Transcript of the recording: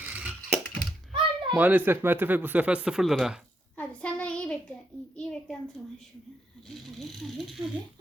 Maalesef Mert Efe bu sefer 0 lira. Hadi senden iyi beklentim var şöyle. Hadi hadi hadi hadi.